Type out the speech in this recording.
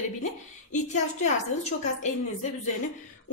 İhtiyaç duyarsanız çok az elinizle üzerine.